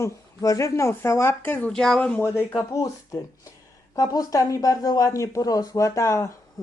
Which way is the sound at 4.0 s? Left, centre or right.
Left.